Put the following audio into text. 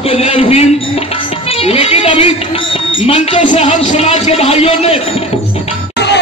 जय भीम। लेकिन अभी मंचों से हर समाज के भाइयों ने।